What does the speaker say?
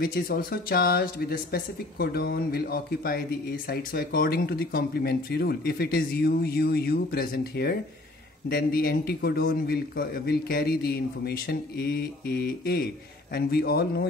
Which is also charged with a specific codon, will occupy the A site. So according to the complementary rule, if it is U, U, U present here, then the anticodon will carry the information A, A, A. And we all know